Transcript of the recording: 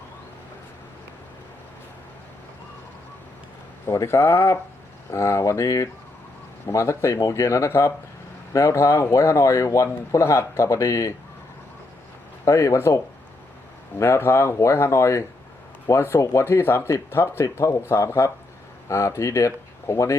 สวัสดีครับ วันนี้ ประมาณสัก4 โมงเย็นแล้วนะครับ แนวทางหวยฮานอยวันพฤหัสบดี เอ้ยวันศุกร์ แนวทางหวยฮานอย วันศุกร์วันที่ 30/10/63 ครับ ทีเด็ดผมวันนี้